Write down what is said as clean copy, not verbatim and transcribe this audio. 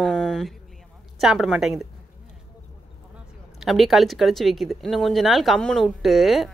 சாப்பிட மாட்டேங்குது, அப்படியே கழிச்சு கழிச்சு வைக்குது. இன்னும் கொஞ்ச நாள் கம்முன்னு விட்டு.